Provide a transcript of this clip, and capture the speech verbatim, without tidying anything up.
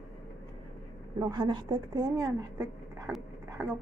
لو هنحتاج تاني هنحتاج حاجة, حاجة.